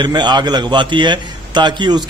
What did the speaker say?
में आग लगवाती है ताकि उसकी।